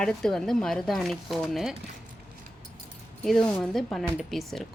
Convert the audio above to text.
அடுத்து வந்து மருதாணி கோனு, இதுவும் வந்து 12 பீஸ் இருக்கும்.